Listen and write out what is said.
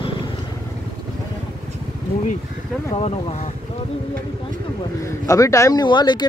Movie 9:15 का। हाँ अभी टाइम नहीं हुआ, लेकिन।